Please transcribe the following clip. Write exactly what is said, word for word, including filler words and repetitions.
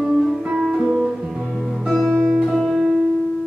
(no speech)